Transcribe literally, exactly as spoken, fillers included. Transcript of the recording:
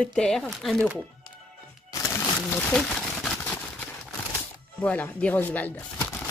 Terre, un euro. Je vais vous montrer. Voilà, des Roswald.